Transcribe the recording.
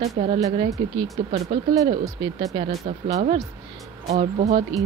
प्यारा लग रहा है क्योंकि एक तो पर्पल कलर है, उस पर इतना प्यारा सा फ्लावर्स और बहुत।